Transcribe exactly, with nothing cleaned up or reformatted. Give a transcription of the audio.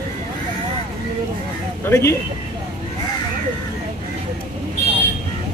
கடைக்கு.